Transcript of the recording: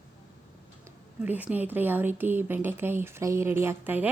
ನೋಡಿ ಸ್ನೇಹಿತರೆ, ಯಾವ ರೀತಿ ಬೆಂಡೆಕಾಯಿ ಫ್ರೈ ರೆಡಿ ಆಗ್ತಾಯಿದೆ.